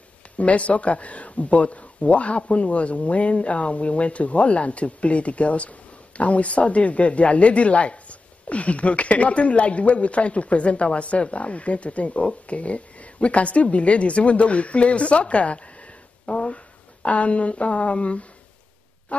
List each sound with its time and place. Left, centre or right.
0.4 s a woman's voice: left